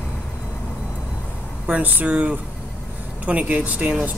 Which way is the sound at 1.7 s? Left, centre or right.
Right.